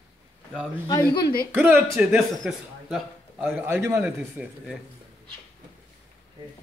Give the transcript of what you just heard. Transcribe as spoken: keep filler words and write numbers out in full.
야, 위기네. 아, 이건데? 그렇지, 됐어, 됐어. 자, 아, 알기만 해도 됐어요. 예.